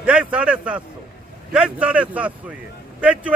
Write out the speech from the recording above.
ये 750, ये 750, ये बेचो।